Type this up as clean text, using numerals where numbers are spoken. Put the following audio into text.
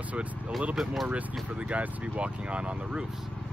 So it's a little bit more risky for the guys to be walking on the roofs.